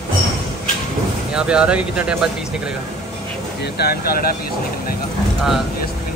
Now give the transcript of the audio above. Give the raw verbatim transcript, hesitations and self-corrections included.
यहाँ पे आ रहा है कि कितना टाइम बाद पीस निकलेगा? ये टाइम चल रहा है पीस निकलने का। हाँ।